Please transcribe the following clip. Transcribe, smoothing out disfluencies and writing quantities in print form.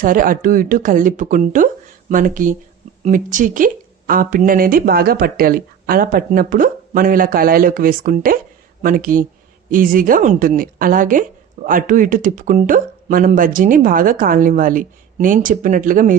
సరే, అటు ఇటు కలిపుకుంటూ మనకి మిర్చికి ఆ పిండి అనేది బాగా పట్టాలి. అలా పట్టినప్పుడు మనం ఇలా కళాయిలోకి వేసుకుంటే మనకి ఈజీగా ఉంటుంది. అలాగే అటు ఇటు తిప్పుకుంటూ మనం బజ్జీని బాగా కాలనివ్వాలి. నేను చెప్పినట్లుగా మీరు.